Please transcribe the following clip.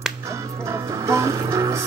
Pump.